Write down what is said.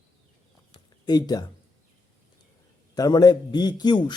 এইটা, তার মানে বি কিউ।